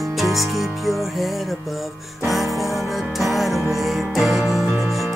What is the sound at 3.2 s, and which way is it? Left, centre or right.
Music, centre.